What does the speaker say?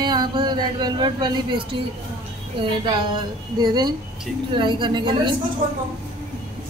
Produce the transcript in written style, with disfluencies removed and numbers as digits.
आप red velvet वाली pastry दे दें ट्राई करने के लिए।